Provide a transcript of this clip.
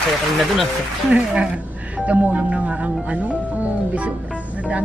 Kaya kanina dun ah. Tumulong na nga ang ano, ang biso. Ang dami.